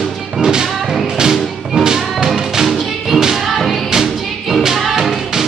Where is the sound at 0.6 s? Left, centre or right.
Centre.